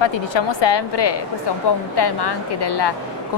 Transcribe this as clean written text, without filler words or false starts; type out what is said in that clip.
Infatti diciamo sempre, questo è un po' un tema anche della